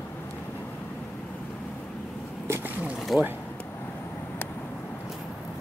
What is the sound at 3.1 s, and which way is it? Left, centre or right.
Speech, centre.